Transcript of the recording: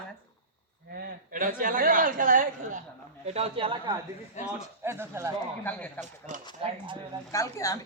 এটা হচ্ছে এলাকা, এটা হচ্ছে এলাকা। This is not কালকে, কালকে, কালকে আমি।